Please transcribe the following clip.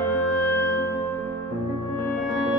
(no speech)